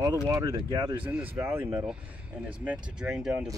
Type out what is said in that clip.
All the water that gathers in this valley meadow and is meant to drain down to the